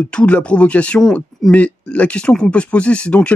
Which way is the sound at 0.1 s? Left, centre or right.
Centre.